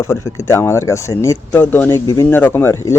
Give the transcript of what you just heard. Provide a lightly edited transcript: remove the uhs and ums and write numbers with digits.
পরিপ্রেক্ষিতে আমাদের কাছে নিত্য দৈনিক বিভিন্ন রকমের।